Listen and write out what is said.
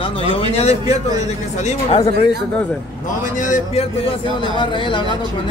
No, yo venía despierto desde que salimos. Ah, ¿se perdiste entonces? No venía despierto, yo haciéndole barra a él, hablando con